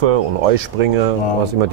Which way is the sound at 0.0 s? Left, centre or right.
Right.